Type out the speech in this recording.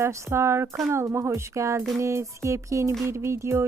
Arkadaşlar, kanalıma hoş geldiniz. Yepyeni bir video.